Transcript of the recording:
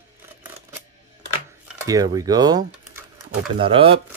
Here we go. Open that up.